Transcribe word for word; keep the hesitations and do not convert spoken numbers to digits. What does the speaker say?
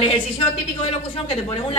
El ejercicio típico de locución que te pones un